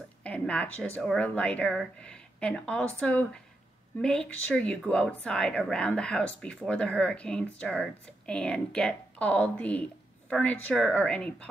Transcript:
and matches or a lighter. And also make sure you go outside around the house before the hurricane starts and get all the furniture or any